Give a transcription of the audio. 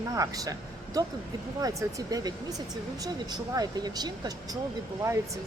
Інакше. Доки відбуваються оці 9 місяців, ви вже відчуваєте як жінка, що відбувається.